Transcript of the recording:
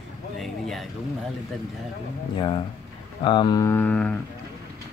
Thì bây giờ cũng ở linh tinh thôi cũng. Dạ.